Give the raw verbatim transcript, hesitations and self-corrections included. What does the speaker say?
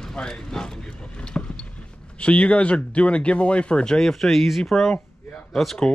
Probably not gonna be appropriate. So you guys are doing a giveaway for a J F J Easy Pro? Yeah. That's cool.